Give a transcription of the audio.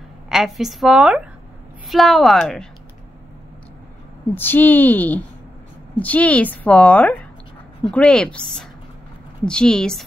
F is for flower. G. G is for grapes. G is